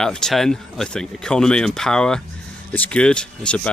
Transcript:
Out of 10, I think economy and power, it's good. It's about